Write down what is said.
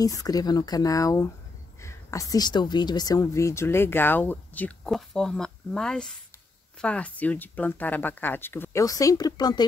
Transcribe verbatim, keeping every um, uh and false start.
Inscreva no canal, assista o vídeo, vai ser um vídeo legal de qual forma mais fácil de plantar abacate. Eu sempre plantei.